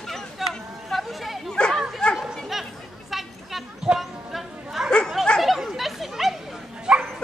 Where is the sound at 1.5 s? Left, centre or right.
Centre.